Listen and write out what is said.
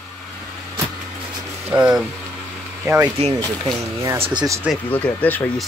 LEDs are a pain in the ass, because this is the thing, if you look at it this way, you